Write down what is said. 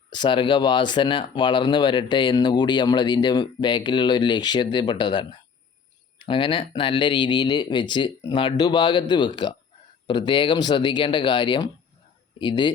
സർഗവാസന വളർന്നു വരട്ടെ എന്നുകൂടി നമ്മളതിന്റെ ബാക്കിലുള്ള ഒരു ലക്ഷ്യത്തിൽപ്പെട്ടതാണ്. അങ്ങനെ നല്ല രീതിയിൽ വെച്ച് നടുഭാഗത്ത് വെക്കുക. പ്രത്യേകം ശ്രദ്ധിക്കേണ്ട കാര്യം, ഇത്.